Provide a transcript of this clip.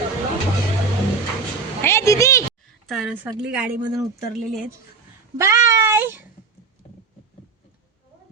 हे दीदी, तर सगळी गाडीमधून उतरलेली आहेत. बाय.